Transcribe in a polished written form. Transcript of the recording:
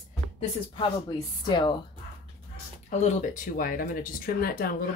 This is probably still a little bit too wide. I'm going to just trim that down a little.